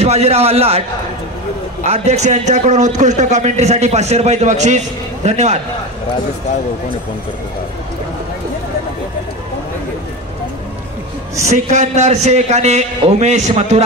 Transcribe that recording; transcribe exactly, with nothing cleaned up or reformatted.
बाजीराव अल्लाट अध्यक्ष यांच्याकडून उत्कृष्ट कॉमेंट्रीसाठी पाचशे रुपयाचं बक्षीस. धन्यवाद. राजेश काळभाऊ कोणी फोन करतो का? सिकंदर शेख आणि उमेश मथुरा.